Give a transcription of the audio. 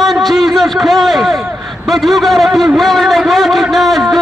Jesus Christ. But you got to be willing to recognize.